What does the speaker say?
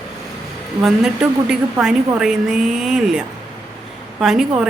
വന്നിട്ടും കുട്ടിക്ക് പനി കുറയുന്നേ ഇല്ല. പനി.